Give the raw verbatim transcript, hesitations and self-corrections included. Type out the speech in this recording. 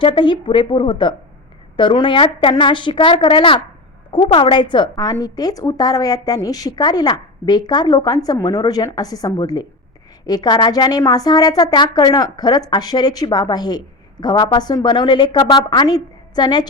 राज्यातही पुरेपूर होतं. तरुणवयात त्यांना शिकार करायला खूप आवडायचं आणि तेच उतारवयात त्यांनी शिकारीला बेकार लोकांचं मनोरंजन असे संबोधले. एका राजाने मांसाहाराचा त्याग करणं खरंच आश्चर्याची बाब आहे. गव्हापासून बनवलेले कबाब आणि चण्याच्या.